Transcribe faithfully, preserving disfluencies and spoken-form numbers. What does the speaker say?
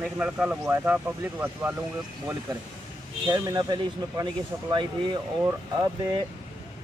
एक नलका लगवाया था पब्लिक वर्क्स वालों के बोलकर। छः महीना पहले इसमें पानी की सप्लाई थी और अब।